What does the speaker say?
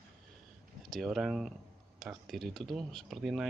Jadi orang takdir itu tuh seperti naik.